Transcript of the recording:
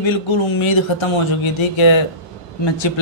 बिल्कुल उम्मीद ख़त्म हो चुकी थी कि मैं चिप।